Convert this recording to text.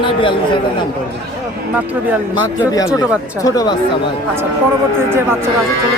42,000 দাম পড়বে। মাত্র 42? মাত্র 42। ছোট বাচ্চা। ছোট বাচ্চা ভাই। আচ্ছা, পরবর্তী যে বাচ্চাটা আছে চলো।